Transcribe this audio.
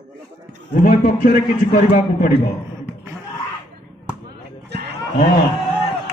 ଉଭୟ ପକ୍ଷରେ କିଛି କରିବାକୁ ପଡିବ। ହଁ।